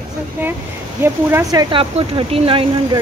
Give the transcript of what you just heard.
सकते हैं। ये पूरा सेट आपको 3900।